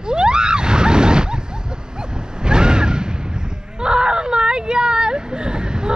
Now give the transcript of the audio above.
Oh my God!